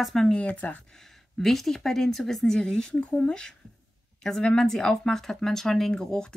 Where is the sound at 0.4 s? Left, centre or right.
Left.